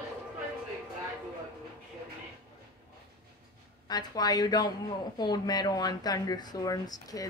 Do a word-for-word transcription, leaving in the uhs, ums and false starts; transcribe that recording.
That's why you don't hold metal on thunderstorms, kids.